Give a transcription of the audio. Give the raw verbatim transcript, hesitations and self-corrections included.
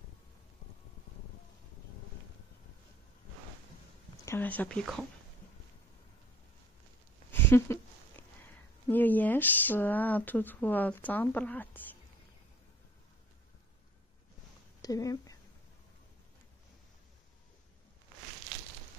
看看小鼻孔，你有眼屎啊，兔兔，脏不拉几。这边。